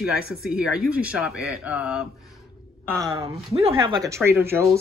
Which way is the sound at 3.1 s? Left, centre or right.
Right.